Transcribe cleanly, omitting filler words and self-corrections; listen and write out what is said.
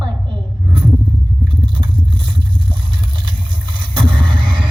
ปิดเอง